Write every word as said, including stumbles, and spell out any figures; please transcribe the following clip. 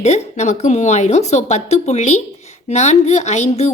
நமக்கு மூவ் ஆயிடும். ஸோ பத்து புள்ளி நான்கு ஐந்து.